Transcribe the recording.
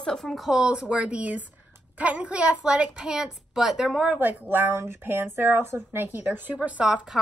Also from Kohl's were these technically athletic pants, but they're more of like lounge pants. They're also Nike. They're super soft.